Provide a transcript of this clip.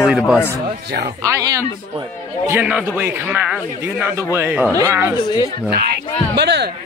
Lead a bus. I am the bus. You know the way, come on. You know the way. No. But.